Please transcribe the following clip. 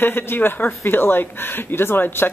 Do you ever feel like you just want to chuck